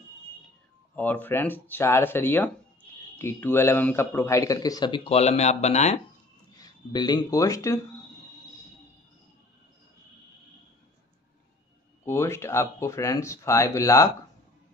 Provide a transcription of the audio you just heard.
और फ्रेंड्स 4 सरिया T12 mm का प्रोवाइड करके सभी कॉलम में आप बनाएं। बिल्डिंग कॉस्ट आपको फ्रेंड्स 5 लाख।